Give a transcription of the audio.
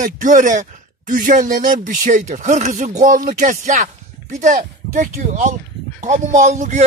Göre düzenlenen bir şeydir. Hırkızın kolunu kes ya. Bir de de ki al kamu malını.